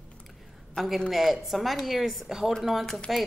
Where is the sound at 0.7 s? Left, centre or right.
Centre.